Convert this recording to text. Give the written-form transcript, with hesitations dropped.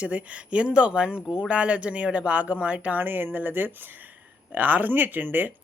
എന്തോ വൻ ഗൂഢാലോചനയുടെ ഭാഗമായിട്ടാണ് എന്നുള്ളത് അറിഞ്ഞിട്ടുണ്ട്.